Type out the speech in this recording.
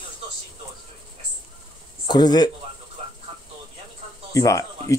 これで今。